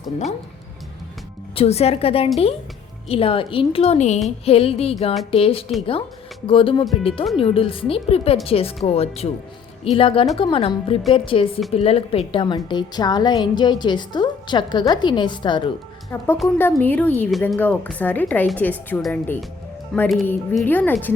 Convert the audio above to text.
కుందాం. చూశారు కదండి, ఇలా ఇంట్లోనే హెల్దీగా టేస్టీగా గోధుమ పిండితో న్యూడిల్స్ని ప్రిపేర్ చేసుకోవచ్చు. ఇలా గనుక మనం ప్రిపేర్ చేసి పిల్లలకు పెట్టామంటే చాలా ఎంజాయ్ చేస్తూ చక్కగా తినేస్తారు. తప్పకుండా మీరు ఈ విధంగా ఒకసారి ట్రై చేసి చూడండి. మరి వీడియో నచ్చిన